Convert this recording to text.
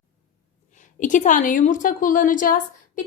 2 tane yumurta kullanacağız. Bir